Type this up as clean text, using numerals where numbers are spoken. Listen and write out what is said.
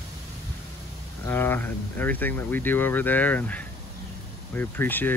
And everything that we do over there, and we appreciate.